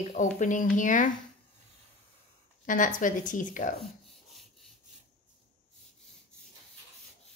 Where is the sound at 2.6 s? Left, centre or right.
Left.